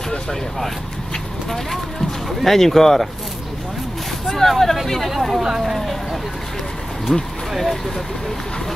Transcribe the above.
Menjünk arra.